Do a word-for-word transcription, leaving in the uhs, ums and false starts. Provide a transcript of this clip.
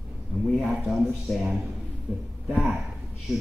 And we have to understand that that should